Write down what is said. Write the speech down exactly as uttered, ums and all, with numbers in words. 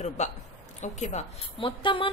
ரூபாய். ஓகேவா? மொத்தமாக.